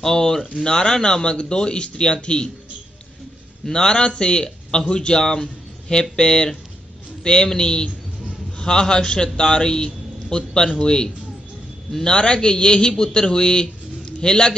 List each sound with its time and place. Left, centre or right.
0.0 s a man's voice: centre
1.2 s speech: left
3.7 s a man's voice: left